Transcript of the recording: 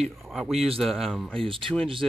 We use the I use 2-inch.